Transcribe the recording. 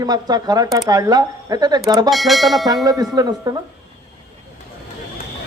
मागचा खराटा काढला, नाही तर ते गरबा खेळताना चांगलं दिसलं नसतं ना.